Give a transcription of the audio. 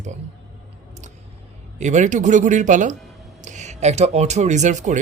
এবার একটু ঘুরোঘুরির পালা। একটা অটো রিজার্ভ করে।